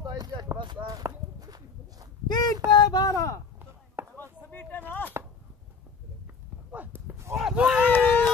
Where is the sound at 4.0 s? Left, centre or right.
Right.